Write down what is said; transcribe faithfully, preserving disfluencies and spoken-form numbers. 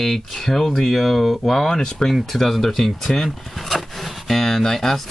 A Keldeo, well, I want a spring two thousand thirteen tin, and I asked.